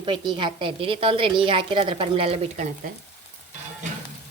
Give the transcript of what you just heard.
ಈಗ ಹಾಕ್ತಾ ಇದ್ದೀರಿ, ತೊಂದರೆ ಇಲ್ಲ. ಈಗ ಹಾಕಿರೋದ್ರ ಪರಿಮಳ ಎಲ್ಲ ಬಿಟ್ಕೊಳತ್ತೆ.